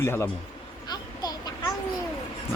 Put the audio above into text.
হালামু।